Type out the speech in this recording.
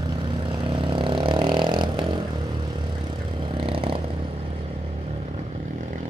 (no speech)